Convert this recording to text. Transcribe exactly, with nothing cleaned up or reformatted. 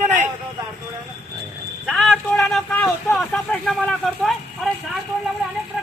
नाही. झाड तोड्यानं काय होतं असा प्रश्न मला करतोय. अरे, झाड तोडल्यामुळे अनेक.